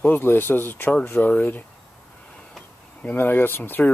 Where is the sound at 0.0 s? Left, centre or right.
Left.